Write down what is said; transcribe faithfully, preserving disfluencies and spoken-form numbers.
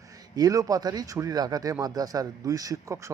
এলোপাতাড়ি ছুরির আঘাতে মাদ্রাসার দুই শিক্ষক।